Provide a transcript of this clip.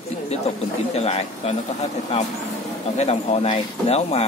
Tiếp tục mình kiểm tra lại coi nó có hết hay không. Còn cái đồng hồ này nếu mà.